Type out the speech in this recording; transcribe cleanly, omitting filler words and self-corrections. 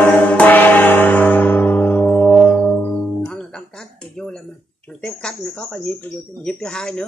Đó là đón khách thì vô là mình tiếp khách, nó có cái nhịp, nhịp thứ hai nữa.